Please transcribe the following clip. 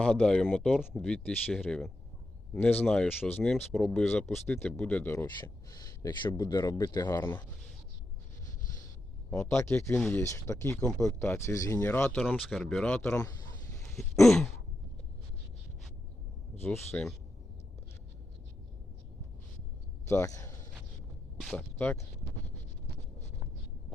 Нагадаю, мотор 2000 гривень. Не знаю, що з ним, спробую запустити, буде дорожче, якщо буде робити гарно. Отак, як він є, в такій комплектації з генератором, з карбюратором. З усім. Так. Так.